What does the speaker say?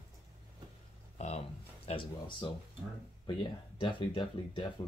As well. So, all right. But yeah, definitely, definitely, definitely.